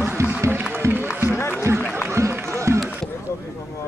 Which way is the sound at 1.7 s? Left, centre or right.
Right.